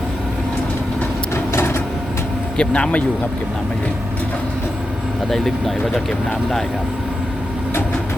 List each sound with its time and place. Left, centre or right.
1.5 s printer: left
2.6 s speech: left
5.3 s speech: centre